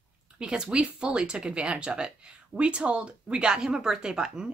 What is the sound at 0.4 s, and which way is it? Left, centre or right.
Speech, centre.